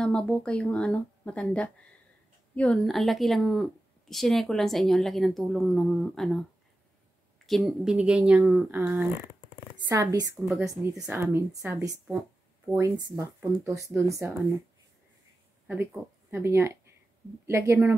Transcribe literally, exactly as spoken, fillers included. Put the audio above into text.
Mabuka yung ano, matanda. Yun, ang laki lang, shinare ko lang sa inyo, ang laki ng tulong nung ano, kin, binigay niyang uh, sabis, kumbaga dito sa amin, sabis po, points ba, puntos dun sa ano. Sabi ko, sabi niya, lagyan mo ng